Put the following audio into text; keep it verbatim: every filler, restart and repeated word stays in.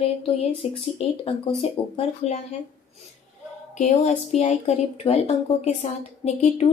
तो ये अड़सठ अंकों से ऊपर खुला है। के O S P I करीब बारह अंकों के साथ, निकी टू।